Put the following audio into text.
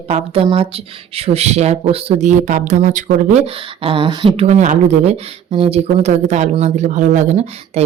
পাবদা মাছ, সর্ষে আর পোস্ত দিয়ে পাবদা মাছ করবে, একটুখানি আলু দেবে, মানে যে কোনো তরকারিতে আলু না দিলে ভালো লাগে না, তাই।